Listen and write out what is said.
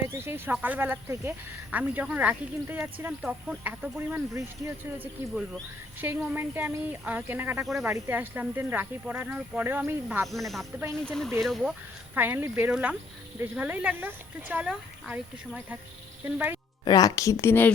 হয়েছে সেই সকালবেলার থেকে। আমি যখন রাখি কিনতে যাচ্ছিলাম তখন এত পরিমাণ বৃষ্টি হচ্ছিল যে কী বলবো। সেই মোমেন্টে আমি কেনাকাটা করে বাড়িতে আসলাম। দেন রাখি পরানোর পরেও আমি ভাবতে পারিনি যে আমি বেরোবো। ফাইনালি বেরোলাম, বেশ ভালোই লাগলো। তো চলো আর একটু সময় থাক, দেন বাড়ি। রাখির দিনের।